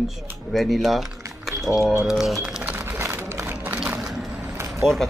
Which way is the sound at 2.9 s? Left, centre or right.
Right.